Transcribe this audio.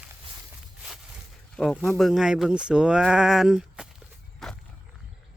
ออกมาเบิ่งไฮ่เบิ่งสวน